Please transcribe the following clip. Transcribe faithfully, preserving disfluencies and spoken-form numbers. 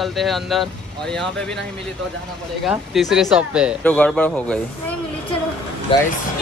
चलते हैं अंदर और यहाँ पे भी नहीं मिली तो जाना पड़ेगा तीसरे शॉप पे। तो गड़बड़ हो गई। नहीं मिली, चलो। गाइस।